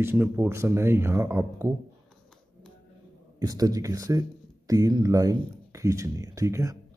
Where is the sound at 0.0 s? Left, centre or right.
Centre.